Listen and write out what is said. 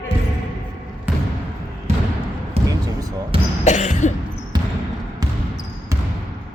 게임 재밌어.